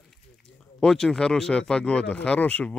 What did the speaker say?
Очень хорошая погода, хороший.